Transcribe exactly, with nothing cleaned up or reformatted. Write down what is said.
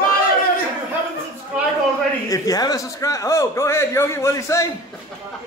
If you haven't subscribed already. If you haven't subscribed, oh, go ahead, Yogi. What did he say?